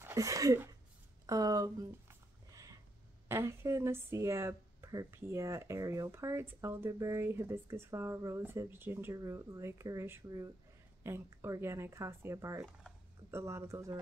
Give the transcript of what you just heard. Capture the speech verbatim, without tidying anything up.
Um, Echinacea purpurea aerial parts, elderberry, hibiscus flower, rose hips, ginger root, licorice root, and organic cassia bark. A lot of those are